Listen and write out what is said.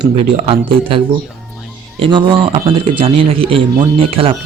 Video আনতেই থাকবো। এবং আপনাদেরকে জানিয়ে রাখি, এই মন নিয়ে খেলা।